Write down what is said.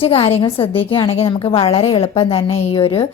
കാര്യങ്ങൾ ശ്രദ്ധിക്കുകയാണെങ്കിൽ നമുക്ക് വളരെ എളുപ്പം തന്നെ ഈ ഒരു